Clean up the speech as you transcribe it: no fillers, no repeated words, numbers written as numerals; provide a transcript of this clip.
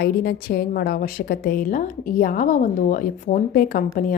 ಐಡಿನ change ಮಾಡೋ ಅವಶ್ಯಕತೆ ಇಲ್ಲ. ಯಾವ ಒಂದು ಫೋನ್ಪೇ ಕಂಪನಿಯ.